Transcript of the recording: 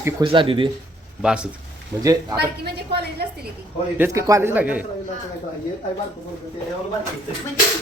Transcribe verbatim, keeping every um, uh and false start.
की खुश झाली ती बासच म्हणजे आता. बारकी म्हणजे कॉलेजला असतील ती. तेच की कॉलेजला गे. म्हणजे.